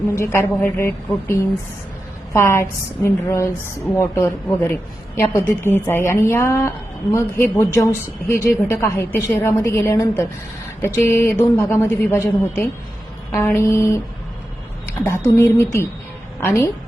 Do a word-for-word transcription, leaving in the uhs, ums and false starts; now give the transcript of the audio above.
म्हणजे carbohydrate, proteins, fats, minerals, water वगैरे या पद्धतीत घ्यायचं आहे. आणि या मग हे भोज्यांश, हे जे घटक आहेत, ते शरीरामध्ये गेल्यानंतर त्याचे दोन भागामध्ये विभाजन होते आणि धातू निर्मिती आणि.